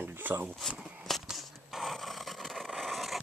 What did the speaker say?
So.